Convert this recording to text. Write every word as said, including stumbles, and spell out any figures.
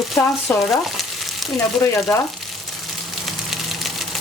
Sonra yine buraya da.